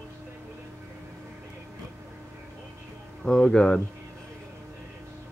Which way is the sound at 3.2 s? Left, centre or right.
Centre.